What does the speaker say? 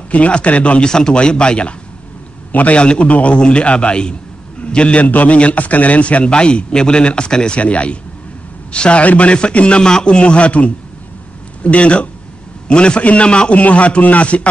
Ki ñu askane doom ji sant waa yëpp baay ja la. Moo tax Yàlla ne ud'uuhum li abaihim, jël leen doom yi ngeen askane leen seen baay yi, mais bu leen leen askane seen yaay yi. Shaa'ir ba ne fa innama ummuhaatun, dégg nga, mu ne fa innama ummuhaatun naasi.